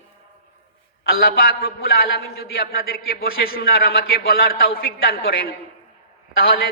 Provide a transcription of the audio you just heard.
আল্লাহ পাক রব্বুল আলামিন যদি আপনাদেরকে বসে শোনার, আমাকে বলার তৌফিক দান করেন, তাহলে।